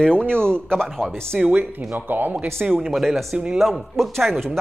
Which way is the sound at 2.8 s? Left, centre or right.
Centre.